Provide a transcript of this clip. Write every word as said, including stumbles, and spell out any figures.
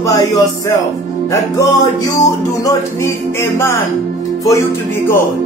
By yourself. That God, you do not need a man for you to be God.